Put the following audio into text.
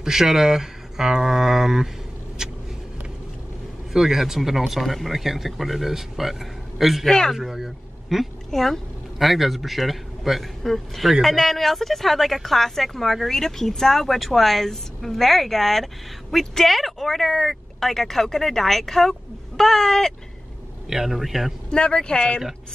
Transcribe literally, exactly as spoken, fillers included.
Bruschetta, um, I feel like I had something else on it, but I can't think what it is. But it was, yeah, it was really good. Hmm? Ham? I think that was a bruschetta, but mm. very good. And then we also just had like a classic margarita pizza, which was very good. We did order like a Coke and a Diet Coke, but yeah, never came. Never came. Okay.